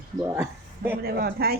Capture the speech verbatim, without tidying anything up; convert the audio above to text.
บ่ บ่ได้เว้าไทย